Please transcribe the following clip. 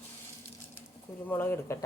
കുരുമുളക് എടുക്കട്ടെ.